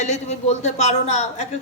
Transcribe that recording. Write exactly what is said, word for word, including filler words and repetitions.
তুমি বলতে পারো না। এক এক।